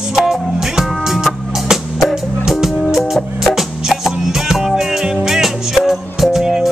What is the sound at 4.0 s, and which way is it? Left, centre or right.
Music, centre.